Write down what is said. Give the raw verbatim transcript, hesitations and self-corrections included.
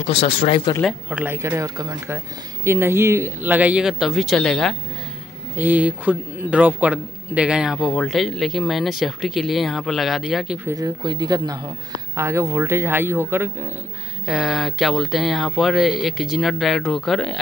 को सब्सक्राइब कर ले और लाइक करें और कमेंट करें। ये नहीं लगाइएगा तभी चलेगा, ये खुद ड्रॉप कर देगा यहाँ पर वोल्टेज, लेकिन मैंने सेफ्टी के लिए यहाँ पर लगा दिया कि फिर कोई दिक्कत ना हो। आगे वोल्टेज हाई होकर आ, क्या बोलते हैं यहाँ पर एक जीनर डायोड होकर।